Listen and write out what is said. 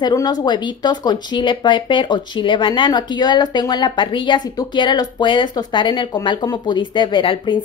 Hacer unos huevitos con chile pepper o chile banano. Aquí yo ya los tengo en la parrilla. Si tú quieres los puedes tostar en el comal como pudiste ver al principio.